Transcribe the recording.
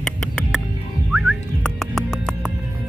(no speech)